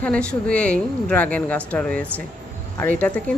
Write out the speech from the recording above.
এখানে শুধু এই ড্রাগন গাছটা রয়েছে, আর এটাতে কিন্তু।